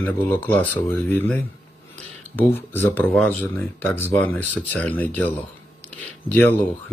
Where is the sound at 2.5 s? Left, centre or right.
Centre.